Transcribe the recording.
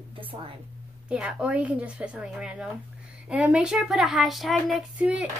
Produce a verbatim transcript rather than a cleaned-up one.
The slime. Yeah, or you can just put something random. And make sure to put a hashtag next to it.